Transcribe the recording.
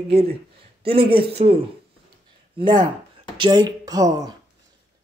Didn't get through. Now, Jake Paul.